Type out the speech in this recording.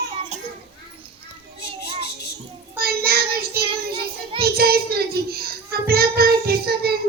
15 August 1947 रोजी आपला भारत स्वतंत्र.